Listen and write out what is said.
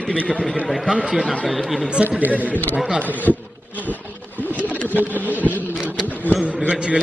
வைக்கப்படுகின்ற காட்சியை நாங்கள் இன்னும் சற்று நேரத்தில் காத்திருக்கிறோம். நிகழ்ச்சிகள்.